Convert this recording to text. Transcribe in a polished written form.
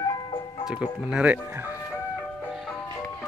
Cukup menarik.